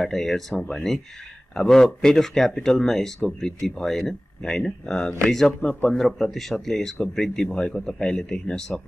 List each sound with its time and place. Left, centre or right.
0.0 s speech: centre
7.2 s speech: centre